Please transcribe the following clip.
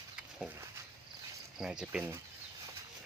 โอ้ น่าจะเป็น